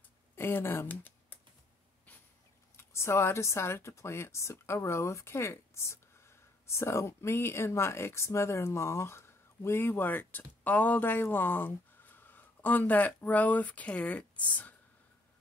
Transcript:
And so I decided to plant a row of carrots. So me and my ex-mother-in-law, we worked all day long on that row of carrots.